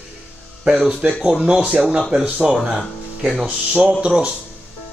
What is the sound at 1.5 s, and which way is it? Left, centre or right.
Speech, right.